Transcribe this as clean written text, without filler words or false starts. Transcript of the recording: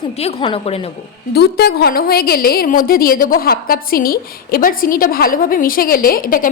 ফুটিয়ে ঘন করে নেব। দুধটা ঘন হয়ে গেলে এর মধ্যে দিয়ে দেবো হাফ কাপ চিনি। এবার চিনিটা ভালোভাবে মিশে গেলে এটাকে।